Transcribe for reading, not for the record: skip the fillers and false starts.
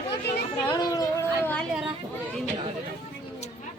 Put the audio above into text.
આપણે હળવું હળવું હળવું હાલ્યા રાખો. ધીમે ધીમે.